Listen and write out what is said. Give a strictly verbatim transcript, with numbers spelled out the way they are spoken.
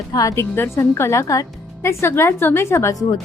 कथा, दिग्दर्शन, कलाकार या सगळ्या जमेच्या बाजू होत्या.